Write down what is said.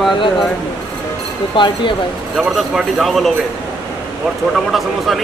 तो पार्टी है भाई, जबरदस्त पार्टी जहाँ बोलोगे। और छोटा मोटा समोसा नहीं।